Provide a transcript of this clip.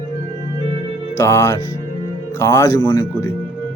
তার কাজ মনে করে।